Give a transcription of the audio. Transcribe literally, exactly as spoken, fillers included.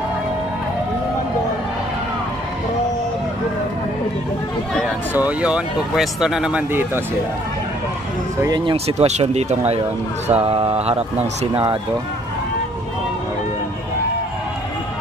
Ayan, so yun, pupwesto na naman dito sila. So yan yung sitwasyon dito ngayon sa harap ng Senado. Ayan.